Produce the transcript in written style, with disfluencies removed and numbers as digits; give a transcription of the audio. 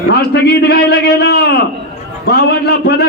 राष्ट्रगीत गायला गेलं, 52ला पदक.